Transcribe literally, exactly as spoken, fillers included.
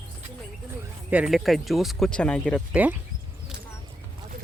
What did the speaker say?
ಎರಳೆಕಾಯಿ ಜ್ಯೂಸ್ಗೂ ಚೆನ್ನಾಗಿರುತ್ತೆ.